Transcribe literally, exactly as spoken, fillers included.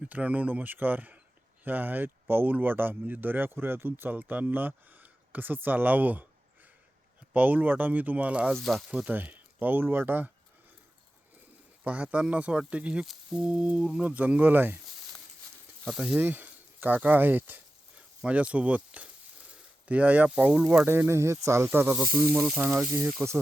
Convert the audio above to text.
मित्रांनो नमस्कार. ह्या आहेत पाऊलवाटा, म्हणजे दऱ्याखोऱ्यातून चालताना कसं चालावं. पाऊलवाटा मी तुम्हाला आज दाखवत आहे. पाऊलवाटा पाहताना असं वाटते की हे पूर्ण जंगल आहे. आता हे काका आहेत माझ्यासोबत, ते या या पाऊलवाट्याने हे चालतात. आता तुम्ही मला सांगा की हे कसं.